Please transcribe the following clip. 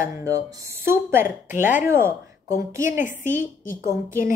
Súper claro con quiénes sí y con quiénes.